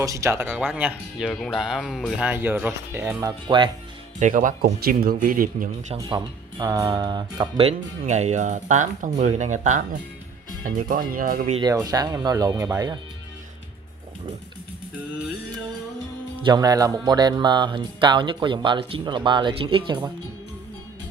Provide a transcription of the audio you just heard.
Xin chào tất cả các bác nha. Giờ cũng đã 12 giờ rồi thì em que để các bác cùng chiêm ngưỡng vẻ đẹp những sản phẩm cập bến ngày 8 tháng 10, nay ngày 8 nha. Hình như có cái video sáng em nói lộn ngày 7 đó. Dòng này là một model mà hình cao nhất của dòng 309, đó là 309X nha các bác.